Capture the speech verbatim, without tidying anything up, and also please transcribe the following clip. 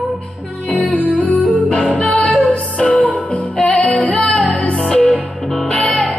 From you, no song and I see.